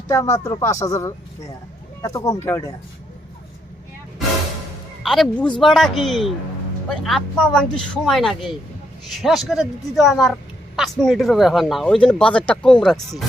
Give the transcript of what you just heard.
এটা মাত্র 5000 টাকা, এত কম কে ওটা? আরে বুঝবাটা কি, ওই হাত পা ভাঙতে সময় লাগে, শেষ করে দিতে তো আমার 5 মিনিটেরও ব্যাপার না, ওই জন্য বাজেটটা কম রাখছি।